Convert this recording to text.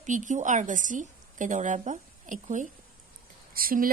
PQRꯒꯁꯤ ꯀꯩꯗꯧꯔꯦꯕ? ꯑꯩꯈꯣꯏ ꯁꯤꯃꯤꯂꯔ।